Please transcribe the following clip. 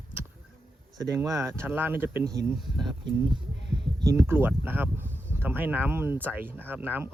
แสดงว่าชั้นล่างนี่จะเป็นหินนะครับ หินกรวดนะครับทำให้น้ำมันใสนะครับ น้ำ